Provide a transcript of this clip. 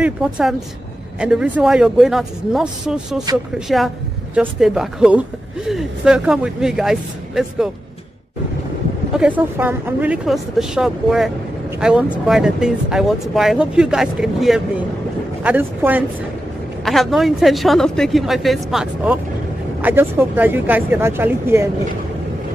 Important, and the reason why you're going out is not so crucial. Just stay back home. So come with me, guys, let's go. Okay, so fam, I'm really close to the shop where I want to buy the things I want to buy. I hope you guys can hear me. At this point, I have no intention of taking my face mask off. I just hope that you guys can actually hear me.